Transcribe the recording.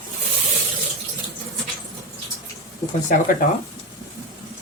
கொஞ்சம் செவக்கட்டும்.